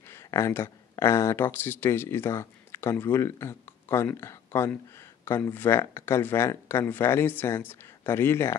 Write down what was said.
And the toxic stage is the convalescence, the relapse.